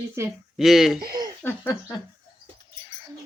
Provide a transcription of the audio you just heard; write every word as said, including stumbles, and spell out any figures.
Ye.